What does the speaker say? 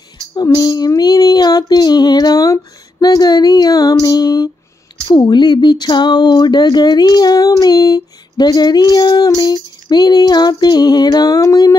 में, मेरे आते हैं राम नगरिया में। फूल बिछाओ डगरिया में, डगरिया में, मेरे आते हैं राम।